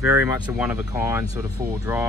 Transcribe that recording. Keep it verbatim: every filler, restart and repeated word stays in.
Very much a one-of-a-kind sort of four-wheel drive.